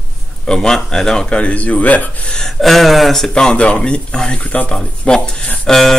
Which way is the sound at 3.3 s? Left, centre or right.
Centre.